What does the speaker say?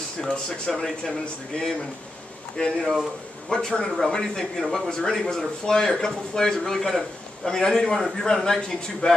You know, 6, 7, 8, 10 minutes of the game, and you know, what turned it around? What do you think? You know, what was there any? Was it a play or a couple of plays that really kind of? I mean, I know you ran a 19-2 back.